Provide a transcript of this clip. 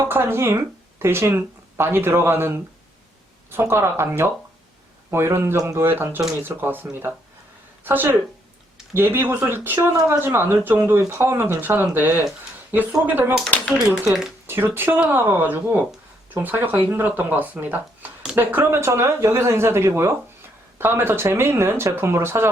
강력한 힘 대신 많이 들어가는 손가락 압력, 뭐 이런 정도의 단점이 있을 것 같습니다. 사실 예비 구슬이 튀어나가지만 않을 정도의 파워면 괜찮은데 이게 쏘게 되면 구슬이 이렇게 뒤로 튀어나가가지고 좀 사격하기 힘들었던 것 같습니다. 네, 그러면 저는 여기서 인사드리고요. 다음에 더 재미있는 제품으로 찾아.